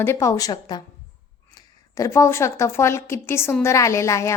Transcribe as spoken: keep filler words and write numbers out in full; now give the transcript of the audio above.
पाहू शकता. तर पाहू शकता फॉल किती सुंदर आलेला आहे.